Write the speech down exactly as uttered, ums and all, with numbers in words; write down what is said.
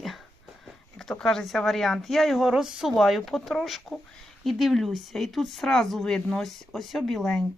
Як то кажеться, варіант. Я його розсуваю потрошку і дивлюся. І тут сразу видно, ось, ось біленьке.